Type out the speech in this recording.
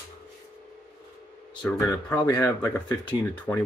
So we're going to probably have like a 15 to 20